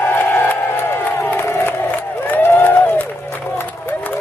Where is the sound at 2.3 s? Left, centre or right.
Left.